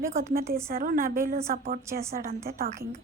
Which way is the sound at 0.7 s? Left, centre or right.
Right.